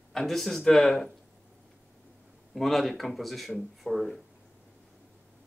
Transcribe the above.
And this is the monadic composition for